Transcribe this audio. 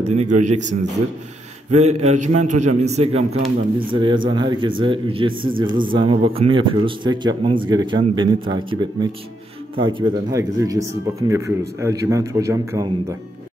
Göreceksinizdir. Ve Ercüment Hocam Instagram kanalından bizlere yazan herkese ücretsiz yıldızname bakımı yapıyoruz. Tek yapmanız gereken beni takip etmek. Takip eden herkese ücretsiz bakım yapıyoruz. Ercüment Hocam kanalında.